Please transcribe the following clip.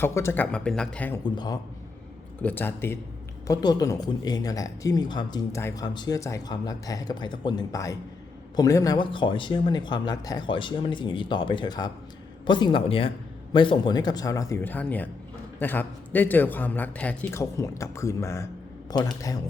เขาก็จะกลับมาเป็นรักแท้ของคุณเพราะ The Justice เพราะตัวตนของคุณเองเนี่ยแหละที่มีความจริงใจความเชื่อใจความรักแท้ให้กับใครสักคนหนึ่งไป ผมเลยทำนายว่าขอให้เชื่อมั่นในความรักแท้ขอให้เชื่อมั่นในสิ่งดีต่อไปเถอะครับ เพราะสิ่งเหล่านี้มันส่งผลให้กับชาวราศีทุกท่านเนี่ย นะครับได้เจอความรักแท้ที่เขาหวนกลับคืนมาเพราะรักแท้ของ